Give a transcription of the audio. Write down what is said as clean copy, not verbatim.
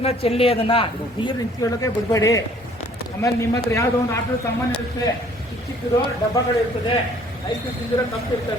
ಚೆಲ್ಲಿ ಅದನ್ನ ನೀರು ನಿಂತ್ಕೊಳ್ಳೋಕೆ ಬಿಡಬೇಡಿ. ಆಮೇಲೆ ನಿಮ್ಮ ಹತ್ರ ಯಾವುದೋ ಒಂದು ಆಟದ ಸಾಮಾನು ಇರುತ್ತೆ, ಚಿಕ್ಕ ಚಿಕ್ಕದು ಡಬ್ಬಗಳಿರ್ತದೆ, ಐಸ್ ಕ್ರೀಮ್ ತಿಂದಿರೋ ಕಪ್ ಇರ್ತವೆ.